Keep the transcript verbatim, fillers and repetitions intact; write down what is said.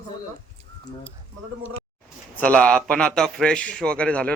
चला, आपण आता फ्रेश वगैरे झालो.